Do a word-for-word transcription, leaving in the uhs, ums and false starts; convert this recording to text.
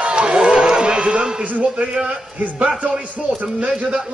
Measure them. This is what the, uh, his baton is for, to measure that.